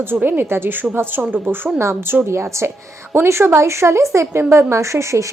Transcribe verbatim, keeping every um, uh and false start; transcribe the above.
জুড়ে নেতাজি সুভাষচন্দ্র বসুর নাম জড়িয়ে আছে। উনিশশো বাইশ সালে সেপ্টেম্বর মাসের শেষে।